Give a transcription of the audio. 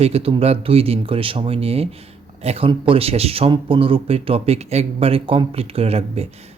তোমরা 2 দিন করে সময় নিয়ে এখন পরে শেষ সম্পূর্ণরূপে টপিক একবারে কমপ্লিট করে রাখবে।